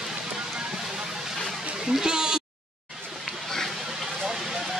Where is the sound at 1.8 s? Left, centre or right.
Centre.